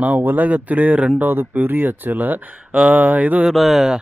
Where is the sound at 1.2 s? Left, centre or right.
Right.